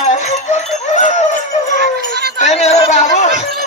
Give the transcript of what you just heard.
ए मेरो बाबु।